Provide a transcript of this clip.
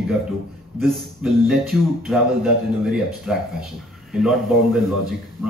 You have to. This will let you travel that in a very abstract fashion. You're not bound by logic.